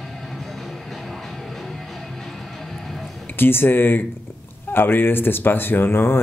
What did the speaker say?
Quise abrir este espacio, ¿no?